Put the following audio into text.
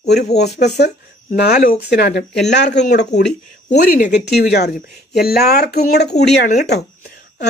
ഒരു phosphorus, 4 oxygen atom, എല്ലാവർക്കും കൂടെ കൂടി ഒരു നെഗറ്റീവ് ചാർജും, എല്ലാവർക്കും കൂടെ കൂടിയാണ് കേട്ടോ.